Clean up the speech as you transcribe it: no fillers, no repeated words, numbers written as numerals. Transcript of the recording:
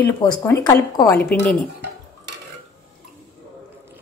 నీళ్ళు పోసుకొని కలుపుకోవాలి పిండిని.